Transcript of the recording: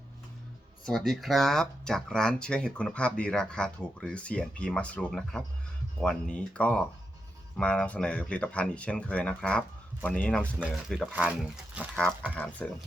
สวัสดีครับ จากร้านเชื้อเห็ดคุณภาพดีราคาถูกหรือ C&P Mushroom นะครับ วันนี้ก็ มานำเสนอผลิตภัณฑ์อีกเช่นเคยนะครับ วันนี้นำเสนอผลิตภัณฑ์นะครับ อาหารเสริม